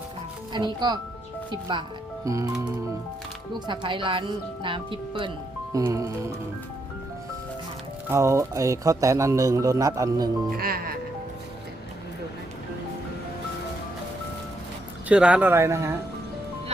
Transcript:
ค่ะอันนี้ก็10 บาท อืม ลูกสะใภ้ร้านน้ำทิปเปิล อืมอืมอืมเอาไอ้ข้าวแตนอันหนึ่งโดนัทอันหนึ่ง ค่ะ ดูนะ ชื่อร้านอะไรนะฮะ